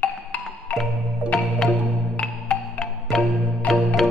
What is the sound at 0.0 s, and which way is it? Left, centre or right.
Music, left.